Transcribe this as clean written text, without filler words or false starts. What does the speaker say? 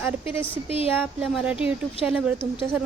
RP recipe या आपल्या Marathi YouTube चॅनलवर तुमच्या सर्व.